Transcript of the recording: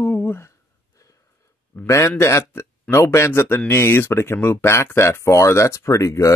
No bends at the knees, but it can move back that far. That's pretty good.